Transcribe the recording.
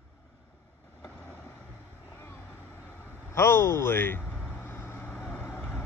Holy.